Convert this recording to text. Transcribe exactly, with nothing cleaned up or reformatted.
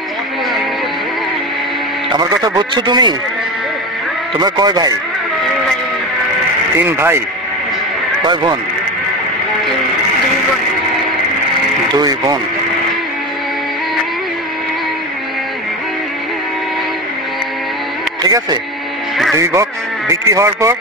আমার কথা বুঝছো তুমি? তোমরা কয় ভাই? তিন ভাই। কয় বোন? দুই বোন। ঠিক আছে, দুই বক্স বিক্রি হওয়ার পর।